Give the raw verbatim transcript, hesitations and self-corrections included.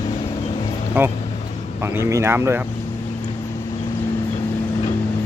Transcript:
โอ้ ฝั่งนี้มีน้ำด้วยครับ